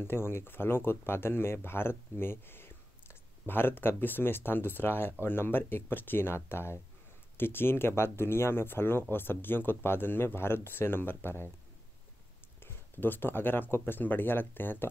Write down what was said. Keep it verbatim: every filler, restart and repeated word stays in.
जानते होंगे कि फलों के उत्पादन में भारत में भारत का विश्व में स्थान दूसरा है और नंबर एक पर चीन आता है। कि चीन के बाद दुनिया में फलों और सब्जियों के उत्पादन में भारत दूसरे नंबर पर है। दोस्तों, अगर आपको प्रश्न बढ़िया लगते हैं तो।